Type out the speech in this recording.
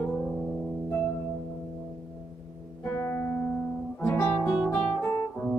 (no speech)